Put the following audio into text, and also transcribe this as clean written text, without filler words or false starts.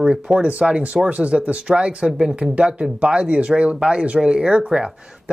Reported, citing sources, that the strikes had been conducted by Israeli aircraft.